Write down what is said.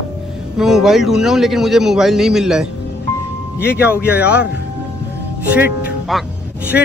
मैं मोबाइल ढूंढ रहा हूँ लेकिन मुझे मोबाइल नहीं मिल रहा है। ये क्या हो गया यार, शिट।